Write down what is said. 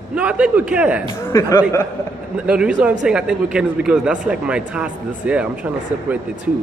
No, I think we can. No, the reason I'm saying I think we can is because that's like my task this year. I'm trying to separate the two.